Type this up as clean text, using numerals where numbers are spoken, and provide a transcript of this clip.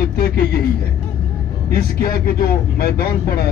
देखते हैं कि यही है। इसके आगे जो मैदान पड़ा।